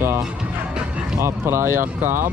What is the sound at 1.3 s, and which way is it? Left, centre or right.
Speech, right.